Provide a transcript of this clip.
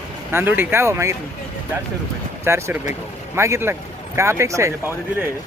नांदुडी काय भाव मागितलं? 400 रुपये. 400 रुपये मागितलं. काय अपेक्षा आहे? पावते दिले.